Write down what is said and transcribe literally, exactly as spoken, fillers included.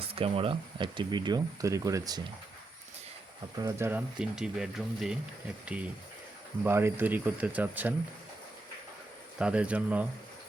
আজকে আমরা একটি ভিডিও তৈরি করেছি। আপনারা যারা তিনটি বেডরুম দিয়ে একটি বাড়ি তৈরি করতে চাচ্ছেন, তাদের জন্য।